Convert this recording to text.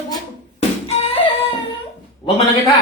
Huwag manakit ha.